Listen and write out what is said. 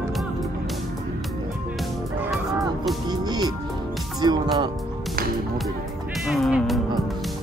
なってるかなっていうので、その時に必要なこれモデルっていうか、